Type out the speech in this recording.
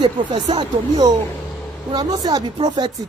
Dey prophesy to me o. Una know say I be prophetic.